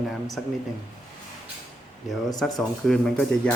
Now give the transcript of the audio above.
น้ำสักนิดหนึ่ง เดี๋ยวสัก2 คืนมันก็จะย